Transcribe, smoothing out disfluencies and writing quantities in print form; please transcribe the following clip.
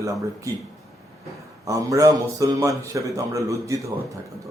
আমরা কি? আমরা মুসলমান হিসাবে তো আমরা লজ্জিত হওয়ার থাকা দরকার।